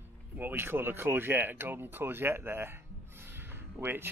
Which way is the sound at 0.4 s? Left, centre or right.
Right.